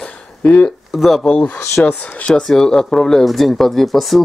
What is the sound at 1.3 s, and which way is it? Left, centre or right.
Speech, left.